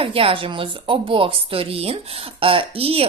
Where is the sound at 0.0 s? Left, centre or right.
Right.